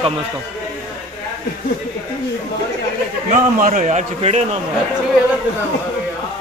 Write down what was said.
कम से कम। ना मारो यार, चपेड़े ना मारो।